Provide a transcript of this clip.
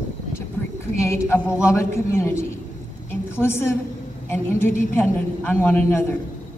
to create a beloved community, inclusive and interdependent on one another.